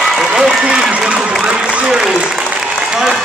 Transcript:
For both teams, this is a great series. Hard.